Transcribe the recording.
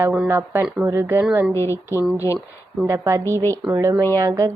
உன் அப்பன் முருகன் வந்திருக்கின்றேன். இந்த பதிவை முழுமையாக.